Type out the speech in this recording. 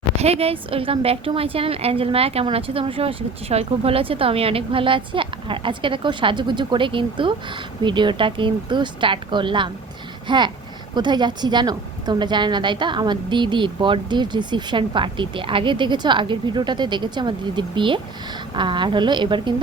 Hey guys, welcome back to my channel Angel Maya. কেমন আছো তোমরা সবাই? আশা করছি সবাই খুব ভালো আছে। তো আমি অনেক ভালো আছি। আর আজকে দেখো সাজুগুজু করে কিন্তু ভিডিওটা কিন্তু স্টার্ট করলাম। হ্যাঁ, কোথায় যাচ্ছি জানো? তোমরা জানো না তাই? তা আমার দিদির বড়দির রিসেপশন পার্টিতে। আগে দেখেছো, আগের ভিডিওটাতে দেখেছো আমার দিদির বিয়ে। আর হলো এবার কিন্তু।